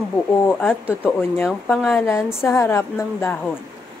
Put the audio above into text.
Buo at totoo niyang pangalan sa harap ng dahon.